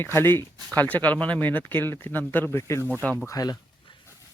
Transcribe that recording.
खालच्या कलमांना मेहनत केलेली ती नंतर भेटेल मोठा आंबा खायला.